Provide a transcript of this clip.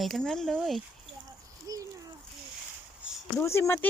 ทั้งนั้นเลย ดูสิมาติ